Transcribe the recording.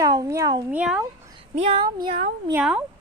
Miau miau miau miau miau miau.